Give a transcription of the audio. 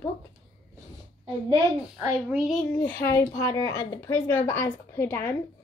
Book. And then I'm reading Harry Potter and the Prisoner of Azkaban.